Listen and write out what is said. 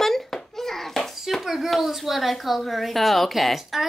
Supergirl is what I call her. Oh, okay.